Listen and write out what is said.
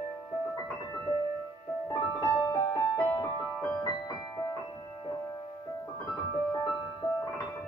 (no speech)